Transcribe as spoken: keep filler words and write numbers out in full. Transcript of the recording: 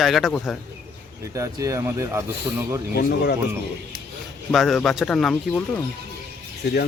জায়গাটা কোথায়? এটা আছে আমাদের আদর্শনগর, ইংলিশ কোন্নগর, কোন্নগর। বা- বাচ্চাটার নাম কি বলতো? সিরিয়ান।